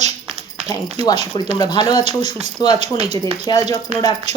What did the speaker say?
Thank you. আশা করি তোমরা ভালো আছো, সুস্থ আছো, নিজেদের খেয়াল যত্ন রাখছো।